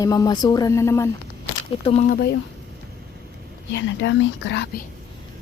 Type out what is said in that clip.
May mamasura na naman. Ito mga bayo. Yan, ang dami. Grabe.